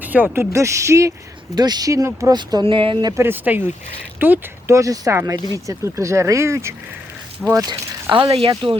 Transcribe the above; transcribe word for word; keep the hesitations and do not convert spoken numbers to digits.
Все, тут дощі, дощі ну просто не, не перестають. Тут те же саме, дивіться, тут вже риють. От. Але я теж.